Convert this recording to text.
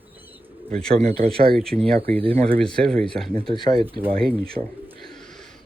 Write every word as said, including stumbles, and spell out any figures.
Причому не втрачаючи ніякої, десь може відсиджується, не втрачають ваги, нічого.